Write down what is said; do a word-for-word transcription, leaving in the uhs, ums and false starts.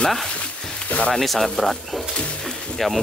Nah, karena ini sangat berat. Ya.